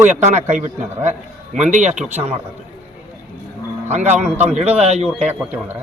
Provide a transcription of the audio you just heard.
ಎತ್ತಾನ ಕೈ ಬಿಟ್ನಂದ್ರೆ ಮಂದಿ ಎಷ್ಟು ಲುಕ್ಸಾನ್ ಮಾಡ್ತೈತಿ. ಹಂಗೆ ಅವನು ಅಂಥವ್ನು ಹಿಡಿದ ಇವ್ರ ಕೈಯಾಗ ಕೊಟ್ಟೇವಂದ್ರೆ.